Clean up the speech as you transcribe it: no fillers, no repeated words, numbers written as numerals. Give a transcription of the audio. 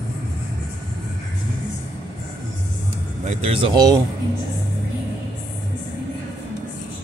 Right there's a hole.